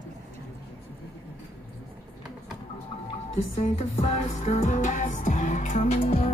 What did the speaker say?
This ain't the first or the last time I'm coming.